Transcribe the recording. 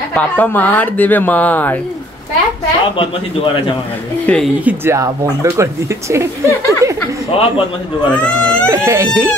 পাপা মার দেবে মার। সব বদমাশি জোগাড় আছে আমার কাছে। এই যা বন্ধ করে দিয়েছে। সব বদমাশি জোগাড় আছে আমার কাছে। এই।